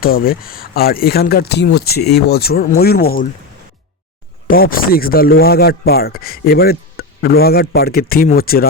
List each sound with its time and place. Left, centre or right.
0.0 s speech: left
4.4 s speech: left